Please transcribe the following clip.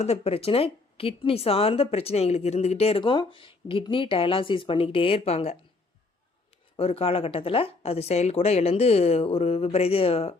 பிரச்சனை, கிட்னி சார்ந்த பிரச்சனை எங்களுக்கு இருந்துக்கிட்டே இருக்கும். கிட்னி டயாலிசிஸ் பண்ணிக்கிட்டே இருப்பாங்க. ஒரு காலகட்டத்தில் அது செயல் கூட இழந்து ஒரு விபரீத.